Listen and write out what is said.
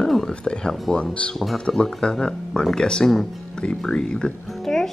Know if they have lungs. We'll have to look that up. I'm guessing they breathe. There's